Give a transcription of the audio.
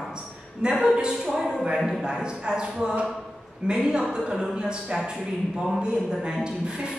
Never destroyed or vandalized, as were many of the colonial statuary in Bombay in the 1950s.